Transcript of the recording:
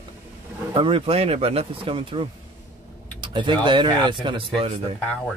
I'm replaying it, but nothing's coming through. I think the internet is kind of slow today.